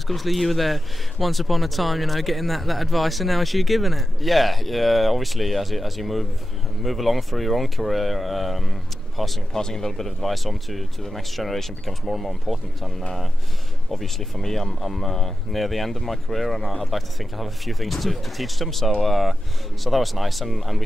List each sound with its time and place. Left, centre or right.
0.1 s speech: centre
9.5 s speech: centre
10.3 s speech: centre
13.9 s speech: centre